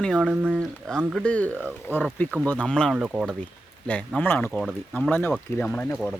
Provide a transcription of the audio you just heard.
ആണെന്ന് അങ്ങോട്ട് ഉറപ്പിക്കുമ്പോൾ നമ്മളാണല്ലോ കോടതി അല്ലേ? നമ്മളാണ് കോടതി, നമ്മൾ തന്നെ വക്കീൽ, നമ്മൾ തന്നെ കോടതി.